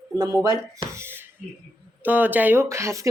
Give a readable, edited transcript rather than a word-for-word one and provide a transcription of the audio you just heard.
না মোবাইল। তো যাই হোক, আজকে।